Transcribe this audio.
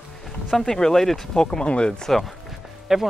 Something related to Pokemon lids, so everyone.